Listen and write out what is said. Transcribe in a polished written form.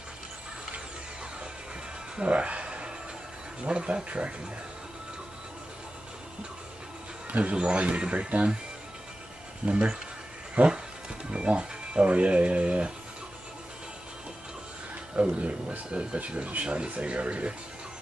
Alright. A lot of backtracking. There was a wall you had to break down. Remember? Huh? The wall. Oh, yeah. Oh, there was. I bet you there's a shiny thing over here.